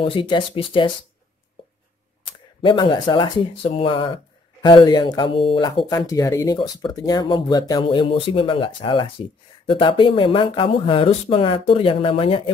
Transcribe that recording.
Emosi, Ces, Pisces. Memang nggak salah sih semua hal yang kamu lakukan di hari ini kok sepertinya membuat kamu emosi, memang nggak salah sih. Tetapi memang kamu harus mengatur yang namanya.